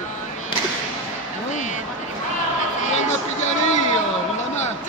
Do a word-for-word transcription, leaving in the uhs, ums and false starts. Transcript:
Lo vado a pigliare io con la macchina.